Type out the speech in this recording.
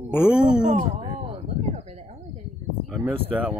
Boom! Oh, look at over there. Oh, I didn't even see I missed that one.